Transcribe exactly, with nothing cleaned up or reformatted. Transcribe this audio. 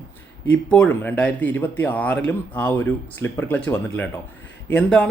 ഇപ്പോഴും രണ്ടായിരത്തി ഇരുപത്തി ആറിലും ആ ഒരു സ്ലിപ്പർ ക്ലച്ച് വന്നിട്ടില്ല കേട്ടോ. എന്താണ്?